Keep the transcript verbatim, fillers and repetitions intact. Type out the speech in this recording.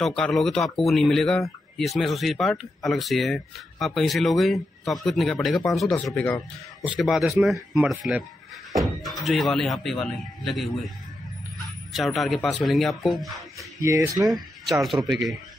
Stock car लोगे तो आपको वो नहीं मिलेगा, इसमें एसोसिएट पार्ट अलग से है। आप कहीं से लोगे तो आपको इतने का पड़ेगा, पाँच सौ दस रुपये का। उसके बाद इसमें मड फ्लैप जो ये वाले यहाँ पे वाले लगे हुए चारों टायर के पास मिलेंगे आपको, ये इसमें चार सौ रुपये के।